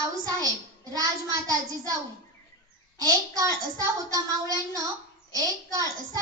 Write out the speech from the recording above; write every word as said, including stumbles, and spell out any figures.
आऊसाहेब, राजमाता जिजाऊ. एक काळ असा होता मावळ्यांनो, एक काळ असा.